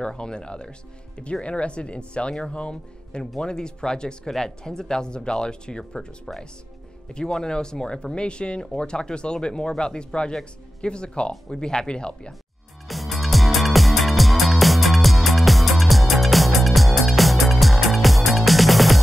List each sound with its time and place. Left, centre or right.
0.1 s speech: left
5.9 s speech: centre
12.8 s music: centre